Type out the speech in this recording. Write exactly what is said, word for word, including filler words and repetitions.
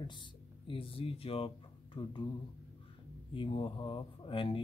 It's easy job to do imo off any.